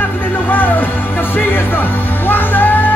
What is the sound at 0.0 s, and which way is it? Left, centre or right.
Music, left.